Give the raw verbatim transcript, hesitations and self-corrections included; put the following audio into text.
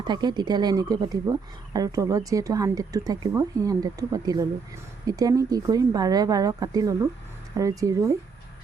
থাকে, তেতিয়াহ'লে এনেকৈ পাতিব। আৰু তলত যিহেতু হাণ্ড্ৰেডটো থাকিব, সেই হাণ্ড্ৰেডটো পাতি ল'লোঁ। এতিয়া আমি কি কৰিম? বাৰই বাৰ কাটি ল'লোঁ আৰু জিৰ'ই।